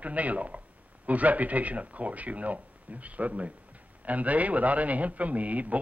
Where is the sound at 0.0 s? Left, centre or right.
Right.